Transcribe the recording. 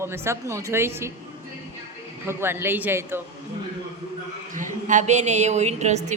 અમે સપનું જોઈ છીએ, ભગવાન લઈ જાય તો. હા, બેને એવો ઇન્ટરેસ્ટથી.